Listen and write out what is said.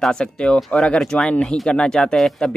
आ सकते हो। और अगर ज्वाइन नहीं करना चाहते तब।